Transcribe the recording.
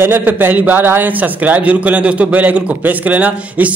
Channel पे पहली बार आए हैं सब्सक्राइब जरूर कर लेना दोस्तों, बेल आइकन को प्रेस कर लेना। इस।